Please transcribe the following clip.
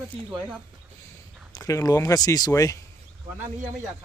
สีสวยครับ เครื่องรวมคัสซีสวย ก่อนหน้านี้ยังไม่อยาก